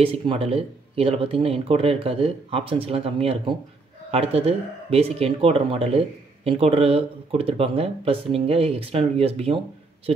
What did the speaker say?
பேசிக் model. இதில் பார்த்திங்கன்னா என்கோடரே இருக்காது, ஆப்ஷன்ஸ் எல்லாம் கம்மியாக இருக்கும். அடுத்தது பேசிக் encoder model, encoder கொடுத்துருப்பாங்க. ப்ளஸ் நீங்கள் எக்ஸ்டர்னல் யூஎஸ்பியும்.